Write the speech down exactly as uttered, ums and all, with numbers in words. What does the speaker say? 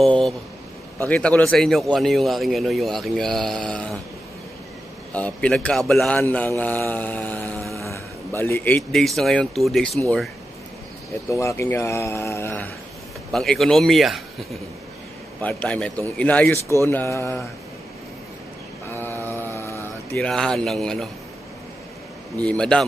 Pakita ko lang sa inyo kung ano yung aking ano yung aking uh, uh, pinagkaabalahan ng uh, bali eight days na ngayon, two days more. Itong aking uh, pang-ekonomiya. Part-time itong inayos ko na uh, tirahan ng ano ni Madam.